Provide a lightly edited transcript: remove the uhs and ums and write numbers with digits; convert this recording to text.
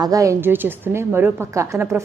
బాగా ఎంజాయ్ చేస్తూనే మరోపక్క తన